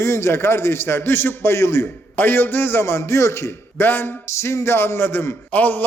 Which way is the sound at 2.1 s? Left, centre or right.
Left.